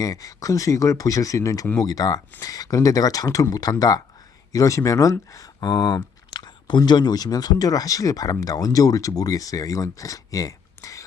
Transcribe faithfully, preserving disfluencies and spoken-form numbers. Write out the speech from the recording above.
큰 수익을 보실 수 있는 종목이다. 그런데 내가 장투를 못한다 이러시면은 어, 본전이 오시면 손절을 하시길 바랍니다. 언제 오를지 모르겠어요. 이건 예.